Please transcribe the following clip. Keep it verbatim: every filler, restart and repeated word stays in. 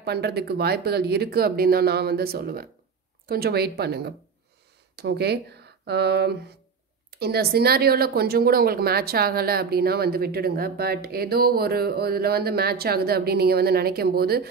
பண்ணுறதுக்கு வாய்ப்புகள் இருக்குது அப்படின்னு தான் நான் வந்து சொல்லுவேன். கொஞ்சம் வெயிட் பண்ணுங்கள். ஓகே, இந்த சினாரியோவில் கொஞ்சம் கூட உங்களுக்கு மேட்ச் ஆகலை அப்படின்னா வந்து விட்டுடுங்க. பட் ஏதோ ஒரு இதில் வந்து மேட்ச் ஆகுது அப்படின்னு நீங்கள் வந்து நினைக்கும் போது.